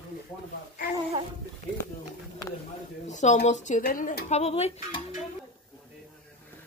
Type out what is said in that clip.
So almost 2 then, probably.